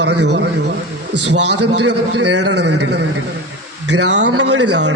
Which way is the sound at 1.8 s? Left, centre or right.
Right.